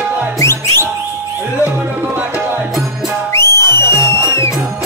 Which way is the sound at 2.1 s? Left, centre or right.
Right.